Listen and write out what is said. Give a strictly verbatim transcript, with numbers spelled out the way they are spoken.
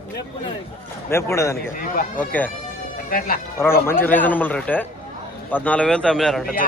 మేపుకునేదానికి. Okay, పర్వాలేదు, మంచి reasonable రేటే. పద్నాలుగు వేలతో అమ్మినారంట.